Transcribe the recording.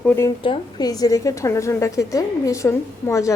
পুডিংটা ফ্রিজে রেখে ঠান্ডা ঠান্ডা খেতে ভীষণ মজা।